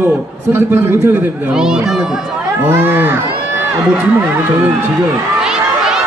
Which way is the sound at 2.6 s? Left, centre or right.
Right.